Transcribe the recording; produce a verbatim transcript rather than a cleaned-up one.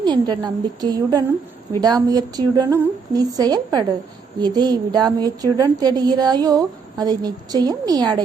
என்ற நம்பிக்கையுடனும் விடாமுயற்சியுடனும் நீ செயல்படு. எதை விடாமுயற்சியுடன் தேடுகிறாயோ அதை நிச்சயம் நீ அடை.